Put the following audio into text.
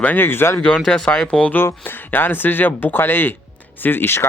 Bence güzel bir görüntüye sahip oldu. Yani sizce bu kaleyi siz işgal